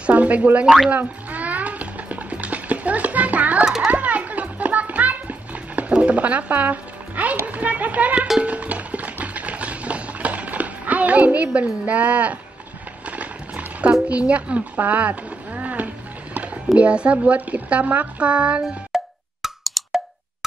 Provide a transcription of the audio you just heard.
Sampai gulanya hilang. Susah tahu, tebak-tebakan. Tebak-tebakan apa? Ayo terserah, terserah. Ayo. Ini benda. Kakinya 4. Biasa buat kita makan.